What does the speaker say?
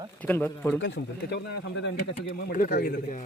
Chicken बघ फोडून. Chicken समजेल त्याच्यावर नाही समजायचं, यांच्या कसं गेम म्हटलं काय गेलं.